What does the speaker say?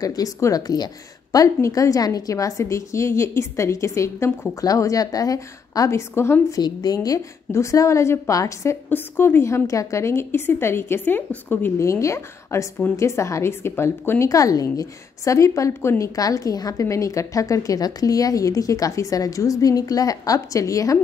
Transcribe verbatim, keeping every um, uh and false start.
करके इसको रख लिया। पल्प निकल जाने के बाद से देखिए ये इस तरीके से एकदम खोखला हो जाता है। अब इसको हम फेंक देंगे। दूसरा वाला जो पार्ट्स है उसको भी हम क्या करेंगे, इसी तरीके से उसको भी लेंगे और स्पून के सहारे इसके पल्प को निकाल लेंगे। सभी पल्प को निकाल के यहाँ पे मैंने इकट्ठा करके रख लिया है। ये देखिए काफ़ी सारा जूस भी निकला है। अब चलिए हम।